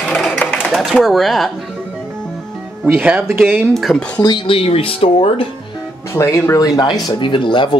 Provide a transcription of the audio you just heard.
That's where we're at. We have the game completely restored, playing really nice. I've even leveled